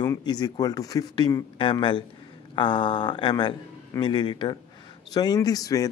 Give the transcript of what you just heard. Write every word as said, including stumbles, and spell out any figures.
Is equal to fifty milliliters, uh, ml milliliter. So in this way.